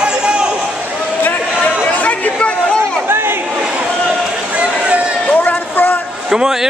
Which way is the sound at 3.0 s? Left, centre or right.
Right.